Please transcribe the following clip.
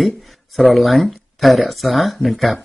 ស្រឡាញ់ ថែរក្សា និងការ